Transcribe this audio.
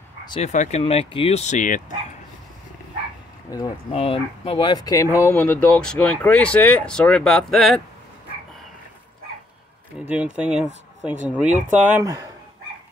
See if I can make you see it. My wife came home and the dog's going crazy. Sorry about that. You're doing things in real time.